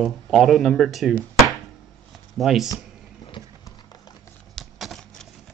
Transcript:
Auto number 2. Nice.